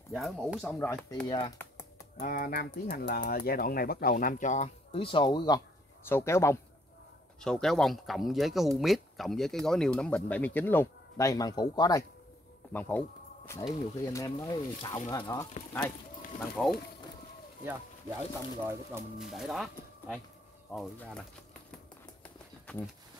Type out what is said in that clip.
Dỡ mũ xong rồi thì Nam tiến hành là giai đoạn này bắt đầu Nam cho tưới xô với con xô kéo bông, xô kéo bông cộng với cái humit cộng với cái gói niêu nấm bệnh 79 luôn. Đây màng phủ có đây, màng phủ để nhiều khi anh em nói xạo nữa đó. Đây màng phủ dỡ xong rồi bắt đầu mình để đó. Đây ôi ra nè. Ừ.